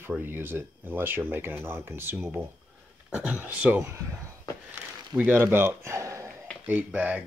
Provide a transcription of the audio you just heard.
Before you use it, unless you're making a non-consumable. So we got about 8 bags.